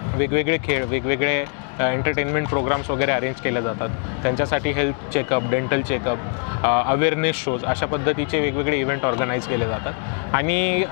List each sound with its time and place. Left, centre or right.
0.2 s speech: left